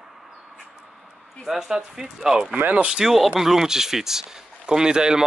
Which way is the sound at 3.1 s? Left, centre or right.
Centre.